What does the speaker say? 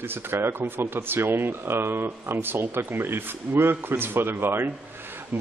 Diese Dreierkonfrontation am Sonntag um 11 Uhr, kurz vor den Wahlen.